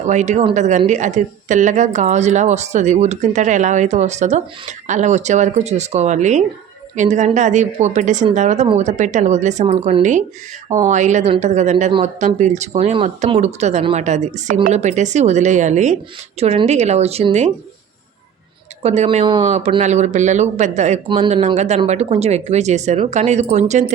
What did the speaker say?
వైట్గా ఉంటుంది కండి, అది తెల్లగా గాజులా వస్తుంది. ఉడికిన తర్వాత ఎలా అయితే వస్తుందో అలా వచ్చే వరకు చూసుకోవాలి. ఎందుకంటే అది పోపు పెట్టేసిన తర్వాత మూత పెట్టి అలా వదిలేసామనుకోండి, ఆయిల్ అది ఉంటుంది కదండి, అది మొత్తం పీల్చుకొని మొత్తం ఉడుకుతుంది అనమాట. అది సిమ్లో పెట్టేసి వదిలేయాలి. చూడండి ఇలా వచ్చింది. కొద్దిగా మేము అప్పుడు నలుగురు పిల్లలు, పెద్ద ఎక్కువ మంది ఉన్నాం కదా, దాన్ని బట్టి కొంచెం ఎక్కువే చేశారు. కానీ ఇది కొంచెం.